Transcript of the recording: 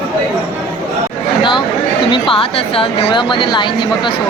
ना तुम्ही पाहत असाल, देवळामध्ये लाईन ही बघा.